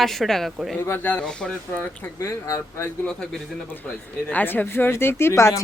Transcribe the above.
500 টাকা করে। এবার যা অফারের প্রোডাক্ট থাকবে আর প্রাইসগুলো থাকবে রিজনেবল প্রাইস। এই দেখেন, আচ্ছা ভিউয়ার্স, দেখতেই পাচ্ছেন।